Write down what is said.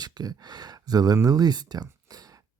Зелене листя.